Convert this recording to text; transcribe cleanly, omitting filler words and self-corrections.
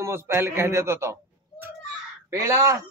पहले कह देता तो। पेड़ा।